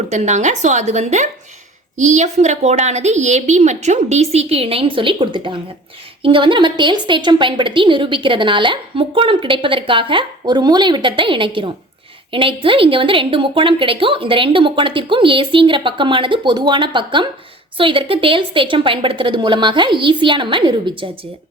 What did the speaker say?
கொடுத்துருந்தாங்க. ஸோ அது வந்து EFங்கிற கோடானது AB மற்றும் டிசிக்கு இணைன்னு சொல்லி கொடுத்துட்டாங்க. இங்கே வந்து நம்ம தேல்ஸ் தேற்றம் பயன்படுத்தி நிரூபிக்கிறதுனால முக்கோணம் கிடைப்பதற்காக ஒரு மூலை விட்டத்தை இணைக்கிறோம். இணைத்து இங்கே வந்து ரெண்டு முக்கோணம் கிடைக்கும். இந்த ரெண்டு முக்கோணத்திற்கும் ஏசிங்கிற பக்கமானது பொதுவான பக்கம். ஸோ இதற்கு தேல்ஸ் தேற்றம் பயன்படுத்துறது மூலமாக ஈஸியாக நம்ம நிரூபிச்சாச்சு.